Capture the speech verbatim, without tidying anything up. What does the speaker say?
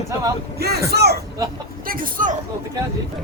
괜찮아? Yes, sir. Thank you, sir. 어떻게 하지?